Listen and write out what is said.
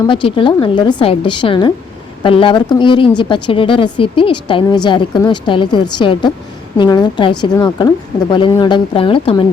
പറ്റിയിട്ടുള്ള നല്ലൊരു സൈഡ് ഡിഷാണ്. അപ്പോൾ എല്ലാവർക്കും ഈ ഒരു ഇഞ്ചി പച്ചടിയുടെ റെസിപ്പി ഇഷ്ടമായെന്ന് വിചാരിക്കുന്നു. ഇഷ്ടമായാലും തീർച്ചയായിട്ടും നിങ്ങളൊന്ന് ട്രൈ ചെയ്ത് നോക്കണം. അതുപോലെ നിങ്ങളുടെ അഭിപ്രായങ്ങൾ കമൻറ്റ്.